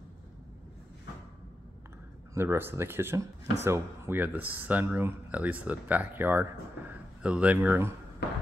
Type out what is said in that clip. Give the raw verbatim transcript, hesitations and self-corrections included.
The rest of the kitchen. And so we have the sunroom that leads to the backyard, the living room.